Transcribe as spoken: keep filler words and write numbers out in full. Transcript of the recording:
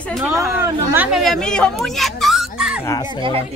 No, nomás me vio a mí y dijo, muñeca. Ah, seguro.